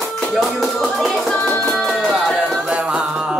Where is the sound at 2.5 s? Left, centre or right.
Centre.